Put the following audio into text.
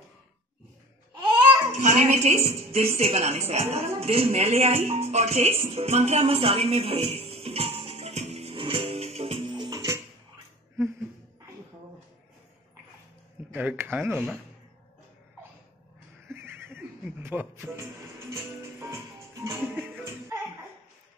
खाने में टेस्ट दिल से बनाने से आता है। दिल मैं ले आई और टेस्ट मंत्रा मसाले में भरे हैं। अभी खाने दो ना। बाप।